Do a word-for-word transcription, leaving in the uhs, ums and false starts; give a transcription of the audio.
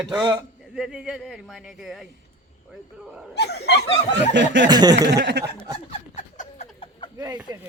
હેઠો. જદી જદી મને. ગઈ.